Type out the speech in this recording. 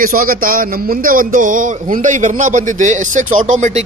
ಸ್ವಾಗತ. ನಮ್ಮ ಮುಂದೆ ಒಂದು ಹುಂಡೈ ವೆರ್ನಾ ಬಂದಿದೆ, SX automatic.